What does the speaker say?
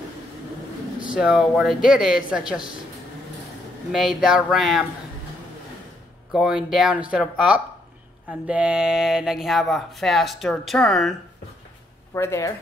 So what I did is I just made that ramp going down instead of up, and then I can have a faster turn right there.